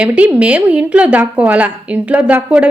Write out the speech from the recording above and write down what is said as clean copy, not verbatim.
ఏమిటి మేము ఇంట్లో దాక్కోవాలా? ఇంట్లో దాక్కోవడం